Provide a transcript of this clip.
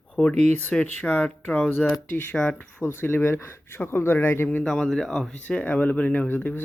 Hoodie, sweat shirt, trouser, T shirt, full স্লিভের সকল ধরনের আইটেম কিন্তু আমাদের অফিসে অ্যাভেলেবেল হয়েছে। দেখতেছি।